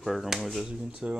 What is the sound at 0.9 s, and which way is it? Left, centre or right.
Speech, right.